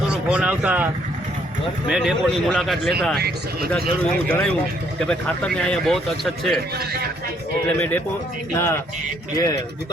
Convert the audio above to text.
Phone આવતા મેં ડેપોની મુલાકાત લેતા બધા ખેડૂત એવું જણાવ્યું કે ભાઈ, ખાતરની અહીંયા બહુ અછત છે. એટલે મેં ડેપોના જે દુકાન.